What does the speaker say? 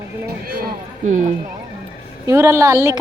ಇವರೆಲ್ಲ ಅಲ್ಲಿ.